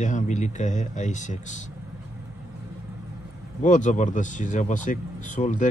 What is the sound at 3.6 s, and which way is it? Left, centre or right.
Speech, centre.